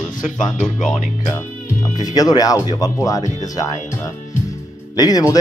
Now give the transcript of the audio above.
Osservando Orgonic, amplificatore audio valvolare di design. Le linee modello.